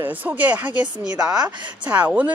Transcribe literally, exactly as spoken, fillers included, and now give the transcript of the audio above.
소개하겠습니다. 자, 오늘.